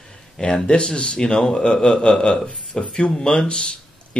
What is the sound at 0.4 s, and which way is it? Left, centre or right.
A man's voice, left.